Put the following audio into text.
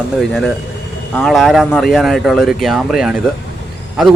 വന്നു കഴിഞ്ഞാൽ ആളാരാന്നറിയാനായിട്ടുള്ളൊരു ക്യാമറയാണിത്. അത്.